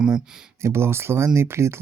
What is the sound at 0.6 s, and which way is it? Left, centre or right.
Speech, right.